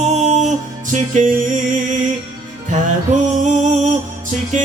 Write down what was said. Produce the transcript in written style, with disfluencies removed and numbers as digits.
고칠게, 다 고칠게.